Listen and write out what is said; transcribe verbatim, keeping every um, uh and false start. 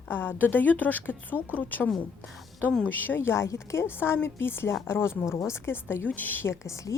Додаю трошки цукру. Чому? Тому що ягідки самі після розморозки стають ще кисліші.